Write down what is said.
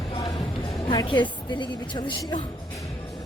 Herkes deli gibi çalışıyor.